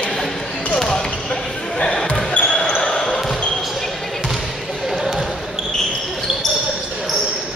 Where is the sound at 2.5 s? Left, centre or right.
Left.